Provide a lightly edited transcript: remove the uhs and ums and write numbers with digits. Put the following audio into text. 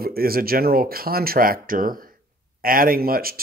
Is a general contractor adding much